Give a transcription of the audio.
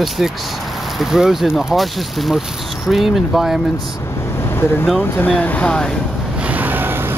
It grows in the harshest and most extreme environments that are known to mankind.